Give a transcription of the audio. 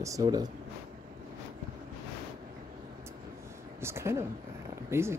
Minnesota. It's kind of basically.